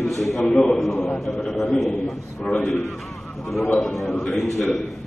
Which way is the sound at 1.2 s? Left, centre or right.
Centre.